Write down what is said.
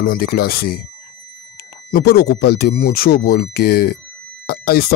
De clase. No puedo ocuparte mucho porque.